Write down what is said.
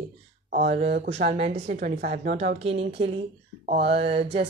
और कुशाल मेंडिस ने 25 not out की इनिंग खेली और।